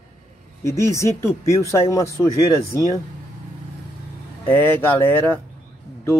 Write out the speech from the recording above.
E desentupiu, saiu uma sujeirazinha. É, galera, do